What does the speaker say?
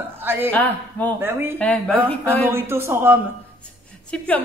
Allez. Ah, bon. Bah oui. Eh, bah oui, quand même. Un mojito sans rhum. C'est plus un